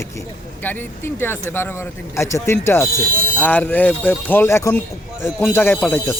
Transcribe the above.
কি? গাড়ি তিনটে আছে, 12 12 তিনটে। আচ্ছা, তিনটা আছে। আর ফল এখন কোন জায়গায় পাঠাইতেছে?